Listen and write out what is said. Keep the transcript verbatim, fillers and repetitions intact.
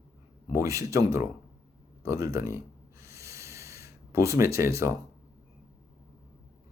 목이 쉴 정도로 떠들더니 보수 매체에서.